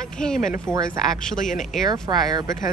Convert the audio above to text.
I came in for is actually an air fryer because